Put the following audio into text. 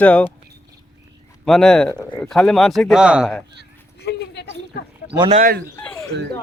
মানে খালি মানসিক দিকে। হ্যাঁ। মনে হয়।